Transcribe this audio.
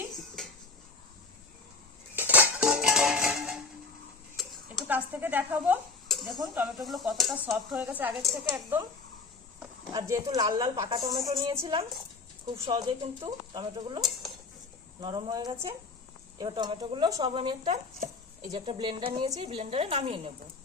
একটু কাছ থেকে দেখাবো। দেখুন টমেটোগুলো কতটা সফট হয়ে গেছে আগের থেকে একদম। আর যেহেতু লাল লাল পাকা টমেটো নিয়েছিলাম, খুব সহজে কিন্তু টমেটোগুলো নরম হয়ে গেছে। এবার টমেটোগুলো সব আমি এই যে একটা ব্লেন্ডার নিয়েছি, ব্লেন্ডারে নামিয়ে নেব।